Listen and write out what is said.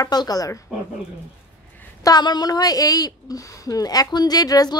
Purple colour. Purple colour. তো আমার মনে হয় এই এখন যে ড্রেসগুলো।